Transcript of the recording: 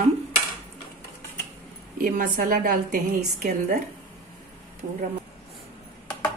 हम ये मसाला डालते हैं इसके अंदर पूरा।